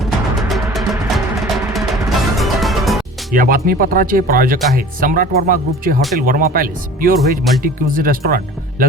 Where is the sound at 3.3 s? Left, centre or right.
Right.